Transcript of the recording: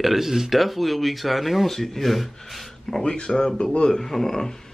Yeah, this is definitely a weak side. Nigga, I don't see, yeah, my weak side, but look, hold on.